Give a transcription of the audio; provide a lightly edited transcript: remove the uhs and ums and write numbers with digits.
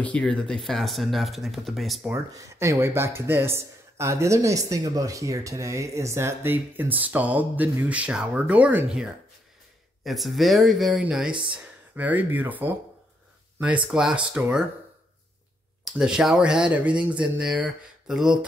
Heater that they fastened after they put the baseboard. Anyway, back to this. The other nice thing about here today is that they installed the new shower door in here. It's very, very nice, very beautiful. Nice glass door. The shower head, everything's in there. The little